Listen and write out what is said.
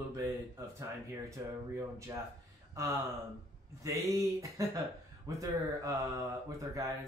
Little bit of time here to Rio and Jeff. They, with their guidance.